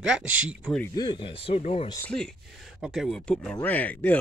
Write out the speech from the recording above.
Got the sheet pretty good because it's so darn slick. Okay, we'll put my rag there.